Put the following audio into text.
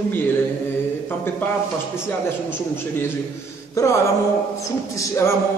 Miele, pan pe pappa, speziale, adesso non sono un Senesio, però avevamo frutti, avevamo